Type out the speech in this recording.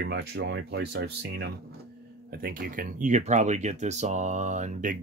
Much the only place I've seen them. I think you could probably get this on Big.